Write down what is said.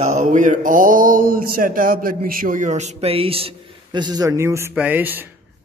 We are all set up. Let me show you our space. This is our new space.